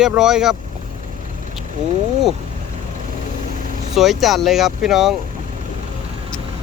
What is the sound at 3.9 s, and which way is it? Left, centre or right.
Speech, centre.